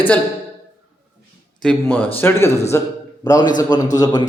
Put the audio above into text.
चल ते शर्ट घे तुझं, चल. ब्राउनीचं पण आणि तुझं पण.